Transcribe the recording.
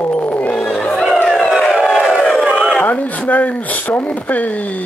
And his name's Stumpy.